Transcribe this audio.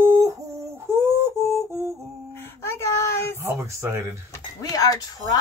Hi guys. I'm excited. We are trying.